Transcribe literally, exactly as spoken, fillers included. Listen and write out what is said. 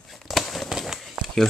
Que eu